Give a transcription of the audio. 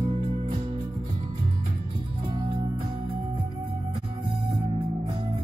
(no speech)